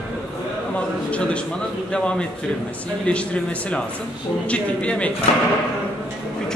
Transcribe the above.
Ama bu çalışmanın devam ettirilmesi, iyileştirilmesi lazım. Ciddi bir emek var.